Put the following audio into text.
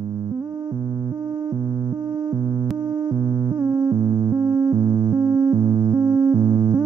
(no speech)